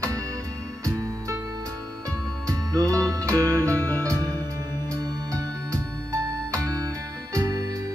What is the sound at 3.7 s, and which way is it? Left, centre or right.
Music, centre.